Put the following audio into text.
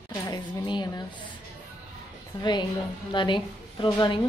Atrás, meninas. Tá vendo? Não dá nem pra usar nenhum.